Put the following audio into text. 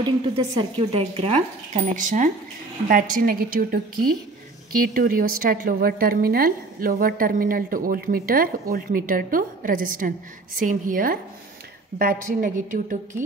According to the circuit diagram connection, battery negative to key, key to rheostat lower terminal, lower terminal to voltmeter, voltmeter to resistance. Same here, battery negative to key.